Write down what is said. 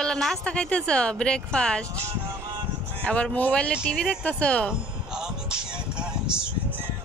নাস্তা খাইতেছ, ব্রেকফাস্ট, আবার মোবাইলে টিভি দেখতেছ।